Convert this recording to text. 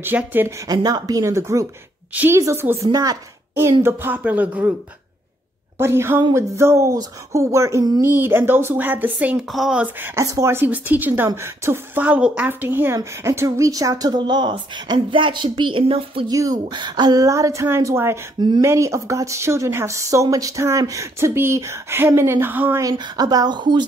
Rejected and not being in the group. Jesus was not in the popular group, but he hung with those who were in need and those who had the same cause as far as he was teaching them to follow after him and to reach out to the lost. And that should be enough for you. A lot of times why many of God's children have so much time to be hemming and hawing about who's